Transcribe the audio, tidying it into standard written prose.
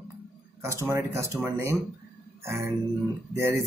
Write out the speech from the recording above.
Customer ID, customer name, and there is.